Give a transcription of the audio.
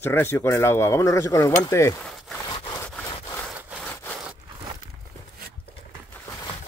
Recio con el agua. Vámonos recio con el guante.